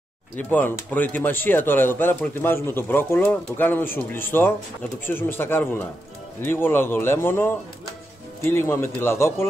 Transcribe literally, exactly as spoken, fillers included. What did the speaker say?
Λοιπόν, προετοιμασία τώρα εδώ πέρα, προετοιμάζουμε τον μπρόκολο, το κάνουμε σουβλιστό, να το ψήσουμε στα κάρβουνα. Λίγο λαδολέμονο, τύλιγμα με τη λαδόκολλα.